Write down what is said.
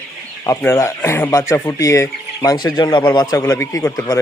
আপনারা বাচ্চা ফুটিয়ে মাংসের জন্য আবার বাচ্চাগুলো বিক্রি করতে পারেন।